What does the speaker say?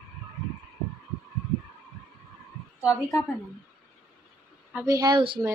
तो अभी कहाँ पहना है? अभी है उसमें।